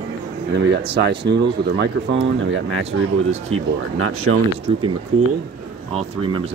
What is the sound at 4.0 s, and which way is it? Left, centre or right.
Speech, right.